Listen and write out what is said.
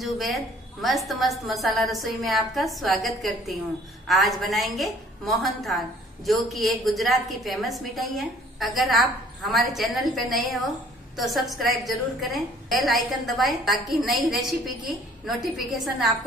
जुबैद मस्त मस्त मसाला रसोई में आपका स्वागत करती हूँ। आज बनाएंगे मोहनथाल, जो कि एक गुजरात की फेमस मिठाई है। अगर आप हमारे चैनल पे नए हो तो सब्सक्राइब जरूर करें, बेल आइकन दबाएं ताकि नई रेसिपी की नोटिफिकेशन आपको।